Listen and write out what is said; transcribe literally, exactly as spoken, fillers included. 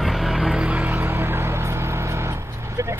(no speech)